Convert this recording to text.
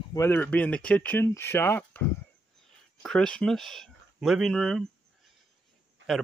Whether it be in the kitchen, shop, Christmas, living room, at a